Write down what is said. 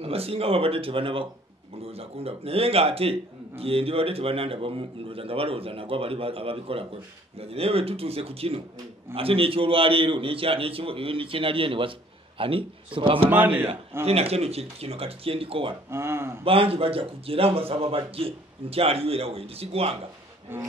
Abasinga babadde tebanaba ndowooza kunda, naye ng'ate gyendi babadde tebanandabamu, ndowooza nga balowooza nagwo bali ababikolako. Naye bwe tutuuse ku kino, ate n'ekyolwaleero nekyenali eno ani Supermania, ate nakino kino kati kyendiko wano, bangi bajja kujja era mbasaba bajje, nkyaliwo era wendi sigwanga.